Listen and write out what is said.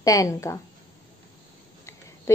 10 का। तो।